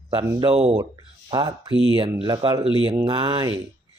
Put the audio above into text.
สันโดษ ภาคเพียรแล้วก็เลี้ยงง่าย